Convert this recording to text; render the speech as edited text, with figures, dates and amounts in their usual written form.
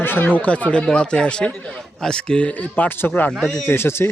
নৌকা চড়ে বেড়াতে আসে। আজকে এই পাঠচক্র আড্ডা দিতে এসেছি।